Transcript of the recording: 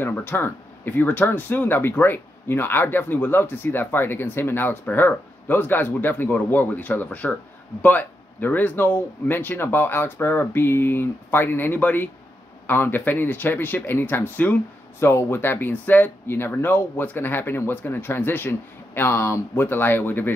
Going to return. If he returns soon, that'll be great. You know, I definitely would love to see that fight against him and Alex Pereira. Those guys will definitely go to war with each other for sure. But there is no mention about Alex Pereira fighting anybody, defending his championship anytime soon. So with that being said, you never know what's going to happen and what's going to transition with the light heavyweight division.